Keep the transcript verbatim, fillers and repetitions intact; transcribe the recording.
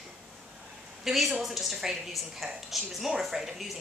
Louisa wasn't just afraid of losing Kurt, she was more afraid of losing.